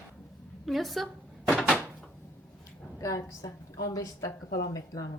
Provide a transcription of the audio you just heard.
Nasıl? Gayet güzel. 15 dakika falan beklenmez.